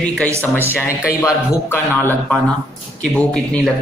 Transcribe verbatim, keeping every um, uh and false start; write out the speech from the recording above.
भी कई समस्याएं, कई बार भूख का ना लग पाना कि भूख इतनी लग।